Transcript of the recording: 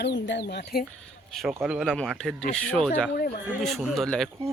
মাঠে সকালবেলা মাঠের দৃশ্য যা খুবই সুন্দর লাগে, খুব।